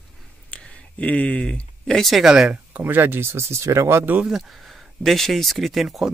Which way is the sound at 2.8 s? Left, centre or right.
Right.